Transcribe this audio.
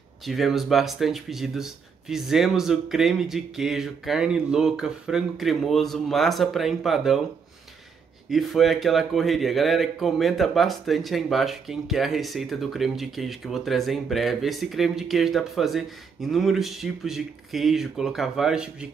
Tivemos bastante pedidos, fizemos o creme de queijo, carne louca, frango cremoso, massa para empadão. E foi aquela correria. Galera, comenta bastante aí embaixo quem quer a receita do creme de queijo que eu vou trazer em breve. Esse creme de queijo dá pra fazer inúmeros tipos de queijo, colocar vários tipos de